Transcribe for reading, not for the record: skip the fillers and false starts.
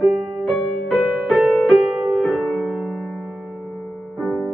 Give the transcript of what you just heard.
(no speech)